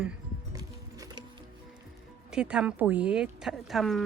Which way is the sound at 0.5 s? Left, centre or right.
Centre.